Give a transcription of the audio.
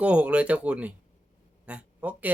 กหกเลยเจ้าคุณนี่ นะเพราะแก